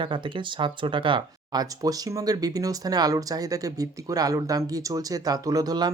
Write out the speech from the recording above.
টাকা থেকে 700 টাকা। আজ পশ্চিমবঙ্গের বিভিন্ন স্থানে আলুর চাহিদাকে ভিত্তি করে আলুর দাম কী চলছে তা তুলে ধরলাম।